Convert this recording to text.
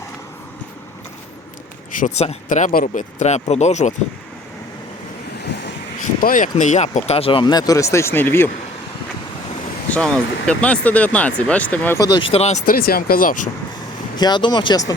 Що це треба робити, треба продовжувати. Хто, як не я, покаже вам не туристичний Львів. Що у нас? 15:19, бачите, ми виходили 14:30, я вам казав, що я думав, чесно.